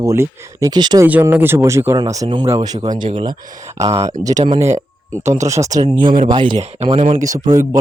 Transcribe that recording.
বলি। নিকৃষ্ট এই জন্য কিছু বশীকরণ আছে, নোংরা বশীকরণ যেগুলো, যেটা মানে তন্ত্রশাস্ত্রের নিয়মের বাইরে এমন এমন কিছু প্রয়োগ।